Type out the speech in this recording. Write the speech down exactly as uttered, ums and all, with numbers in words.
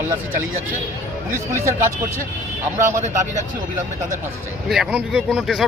তল্লাশি চালিয়ে যাচ্ছে। পুলিশ পুলিশের কাজ করছে। আমরা আমাদের দাবি রাখছি, অবিলম্বে তাদের ফাঁসি চাই। কিন্তু এখন অব্দি তো কোনো ট্রেস।